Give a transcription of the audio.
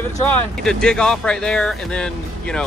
Give it a try. Need to dig off right there and then, you know,